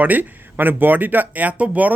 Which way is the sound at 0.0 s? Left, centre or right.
Right.